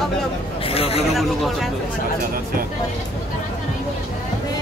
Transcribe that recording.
Belum, nunggu, nunggu. Siap, siap, siap.